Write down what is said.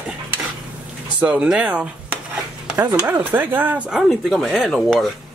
So now, as a matter of fact, guys, I don't even think I'm gonna add no water.